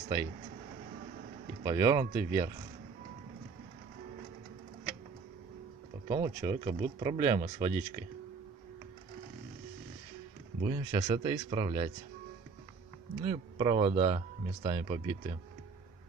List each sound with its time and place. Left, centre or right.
1.6 s speech: centre
6.0 s speech: centre
10.6 s speech: centre
13.2 s speech: centre